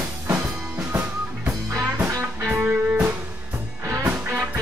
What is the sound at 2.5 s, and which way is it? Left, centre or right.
Music, right.